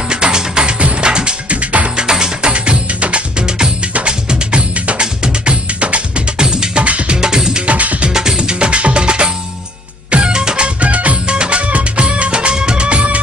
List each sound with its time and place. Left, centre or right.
0.1 s music: right
2.0 s music: centre
2.5 s music: right
6.9 s music: right
7.2 s music: centre
7.6 s music: right
8.1 s music: centre
10.8 s music: right